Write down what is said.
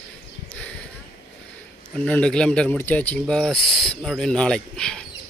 12 kilometre முடிச்சாச்சுங்க pass. மறுபடியும் நாளை.